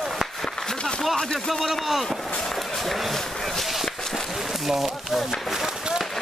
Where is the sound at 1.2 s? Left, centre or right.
Centre.